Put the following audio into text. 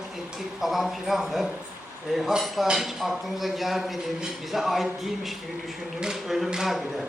Ettik falan filandı. Hatta hiç aklımıza gelmediğimiz, bize ait değilmiş gibi düşündüğümüz ölümler bile.